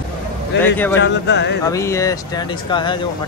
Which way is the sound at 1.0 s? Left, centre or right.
Left.